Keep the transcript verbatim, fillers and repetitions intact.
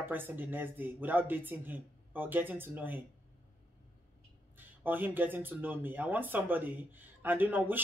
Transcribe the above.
Person the next day without dating him or getting to know him or him getting to know me. I want somebody and do not wish.